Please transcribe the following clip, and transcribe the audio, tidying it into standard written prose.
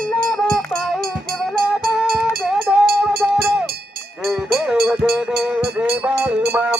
पायी जीवलगा, जय देव जय देव. जय देव जय देव जय बाळू मामा.